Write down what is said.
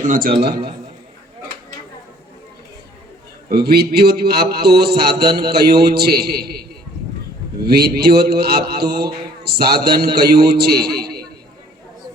ચાલા. વિદ્યુત આપતું સાધન કયું છે? વિદ્યુત આપતું સાધન કયું છે?